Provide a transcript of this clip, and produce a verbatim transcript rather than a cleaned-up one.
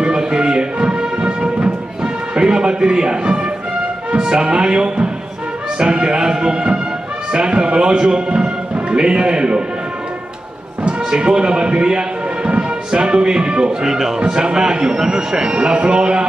Batterie. Prima batteria, San Magno, Sant'Erasmo, Sant'Ambrogio, Legnarello. Seconda batteria, San Domenico, San Magno, La Flora.